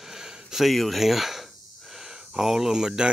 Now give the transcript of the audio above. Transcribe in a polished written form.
field here. All of them are down.